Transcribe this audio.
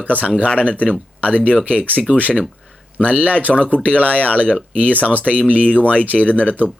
സംഘാടനത്തിനും അതിന്റെയൊക്കെ എക്സിക്യൂഷനും നല്ല ചുണക്കുട്ടികളായ ആളുകൾ ഈ സമസ്തയും ലീഗുമായി ചേരുന്നിടത്തും.